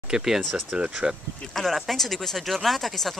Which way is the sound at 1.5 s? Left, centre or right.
Centre.